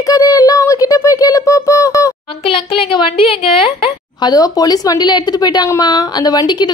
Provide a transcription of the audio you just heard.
கதையெல்லாம் அவங்க கிட்ட போய் கேளு, போ போ. அங்கிள் அங்கிள், எங்க வண்டி எங்க? அதோ போலீஸ் வண்டியில எடுத்துட்டு போயிட்டாங்கம்மா. அந்த வண்டி கிட்ட.